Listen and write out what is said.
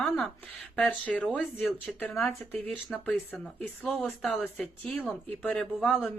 Перший розділ, 14 вірш написано: «І слово сталося тілом, і перебувало